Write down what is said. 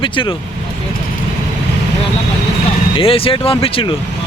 పంపించారు? ఏ సేటు పంపించిండు?